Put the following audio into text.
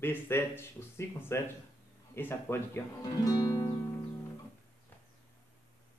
B7, o Si com sétima. Esse acorde aqui, ó.